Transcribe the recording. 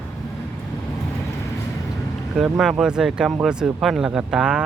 เกิดมาเพื่อใช้กรรมเพื่อสืบพันธุ์แล้วก็ตา